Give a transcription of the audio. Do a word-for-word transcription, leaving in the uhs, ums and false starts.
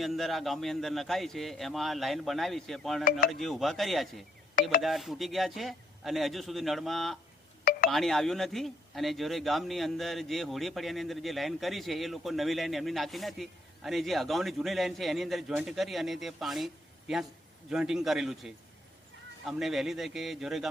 અંદર આ ગામની અંદર નખાઈ છે, એમાં લાઈન બનાવી છે, પણ નળ જે ઊભા કર્યા છે એ બધા તૂટી ગયા છે અને હજુ સુધી નળમાં પાણી આવ્યું નથી. અને જ્યારે ગામની અંદર જે હોળી ફળિયાની અંદર જે લાઈન કરી છે એ લોકો નવી લાઈન એમની નાખી નથી અને જે અગાઉની જૂની લાઈન છે એની અંદર જોઈન્ટ કરી અને તે પાણી ત્યાં જોઈન્ટિંગ કરેલું છે. અમને વહેલી તકે જોરે ગામ.